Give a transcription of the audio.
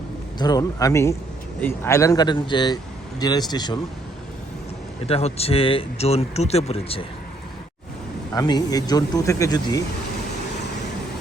ধরুন আমি এই আইল্যান্ড গার্ডেন যে রেল স্টেশন, এটা হচ্ছে জোন 2-তে পড়েছে। আমি এই জোন 2 থেকে যদি